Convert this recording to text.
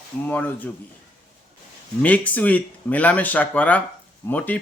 মনোযোগী। Mix with মেলামেশা করা। মোটিভ।